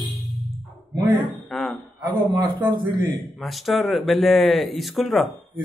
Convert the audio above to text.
ମୁଇଁ? ହଁ। ଆଗ ମାଷ୍ଟର ଥିଲି। ମାଷ୍ଟର ବେଲେ ସ୍କୁଲର?